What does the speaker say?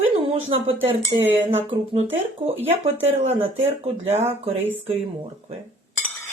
Можна потерти на крупну терку, я потерла на терку для корейської моркви.